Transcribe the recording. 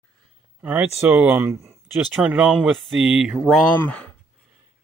All right, so just turned it on with the ROM.